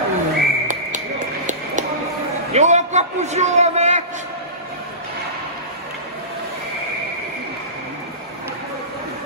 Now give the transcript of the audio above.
Jó a kapus, jó a meccs!